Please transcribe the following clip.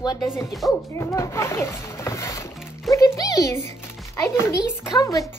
What does it do? Oh, there are more packets. Look at these. I think these come with